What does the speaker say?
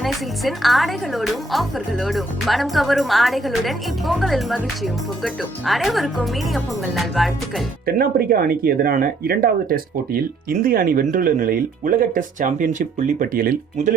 சில்க்ஸின் ஆடைகளோடும் ஆஃபர்களோடும் மனம் கவரும் ஆடைகளுடன் இப்பொங்கலில் மகிழ்ச்சியும் பொங்கட்டும். அனைவருக்கும் இனிய பொங்கல் நல்வாழ்த்துக்கள். தென்னாப்பிரிக்கா அணிக்கு எதிரான இரண்டாவது டெஸ்ட் போட்டியில் இந்திய அணி வென்றுள்ள நிலையில் உலக டெஸ்ட் சாம்பியன்ஷிப் புள்ளி பட்டியலில் முதலிடத்தில்.